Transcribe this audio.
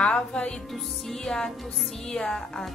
E tossia, tossia.